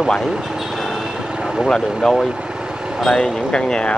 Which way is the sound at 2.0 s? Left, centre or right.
Centre.